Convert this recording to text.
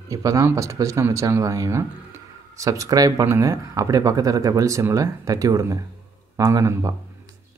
இப்போ தான் ஃபஸ்ட்டு நம்ம சேனல் வாங்கிங்கன்னா சப்ஸ்கிரைப் பண்ணுங்கள். அப்படியே பக்கத்தில் இருக்க பெல் சிம்மில் தட்டி விடுங்க. வாங்க நண்பா.